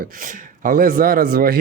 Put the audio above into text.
Але зараз ваги.